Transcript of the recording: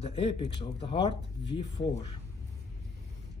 The apex of the heart, V4.